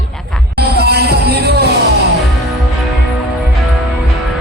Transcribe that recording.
นะคะ นี้ด้วย